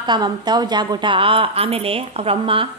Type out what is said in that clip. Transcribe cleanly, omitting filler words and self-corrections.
ಮಮತಾವ್ ಜಾಗೋಟ. ಆಮೇಲೆ ಅವರಮ್ಮ.